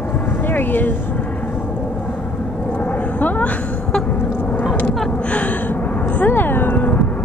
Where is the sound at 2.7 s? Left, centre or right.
Left.